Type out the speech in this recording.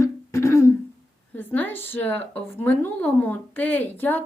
Знаєш, в минулому те, як